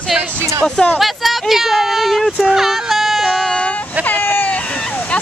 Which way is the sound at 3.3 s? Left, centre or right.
Centre.